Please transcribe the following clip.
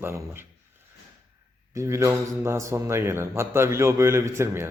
Var. Bir vlogumuzun daha sonuna gelelim. Hatta vlogu böyle bitirmeyelim.